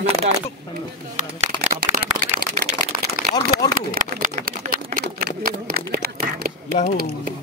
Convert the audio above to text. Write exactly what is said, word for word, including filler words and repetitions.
अर्को अर्को।